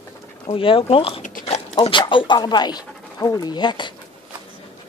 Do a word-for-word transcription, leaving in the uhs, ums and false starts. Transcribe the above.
Oh, jij ook nog? Oh ja, oh, allebei. Holy heck.